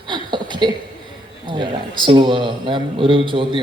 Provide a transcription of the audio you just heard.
Okay. So ma'am, ഒരു ചോദ്യം.